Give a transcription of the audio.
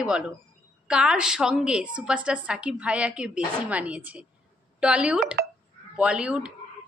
বলো, কার সঙ্গে সুপারস্টার সাকিব ভাইয়াকে বেশি মানিয়েছে, টলিউড, বলিউড?